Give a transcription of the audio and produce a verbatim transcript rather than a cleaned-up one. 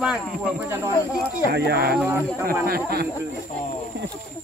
มากวัวก็จะนอน ฉายา นอนกลางวันกลางคืน